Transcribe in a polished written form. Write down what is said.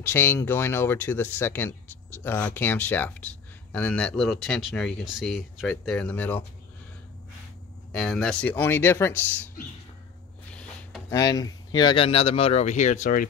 Chain going over to the second camshaft. And then that little tensioner you can see, it's right there in the middle. And that's the only difference. And here I got another motor over here. It's already